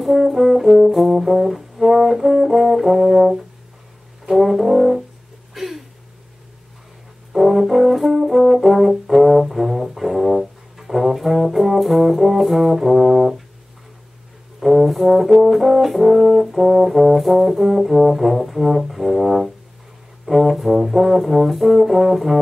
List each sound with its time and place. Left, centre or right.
0.0 s brass instrument: centre
5.5 s a sound: centre
7.3 s brass instrument: centre
14.6 s brass instrument: centre